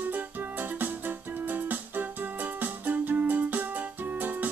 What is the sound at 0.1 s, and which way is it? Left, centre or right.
Music, right.